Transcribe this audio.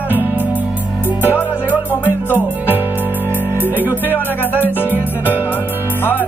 Y ahora llegó el momento en que ustedes van a cantar el siguiente tema. A ver.